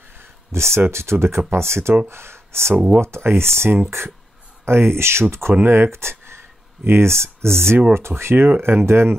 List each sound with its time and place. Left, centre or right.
0.2 s speech: right
8.5 s speech: right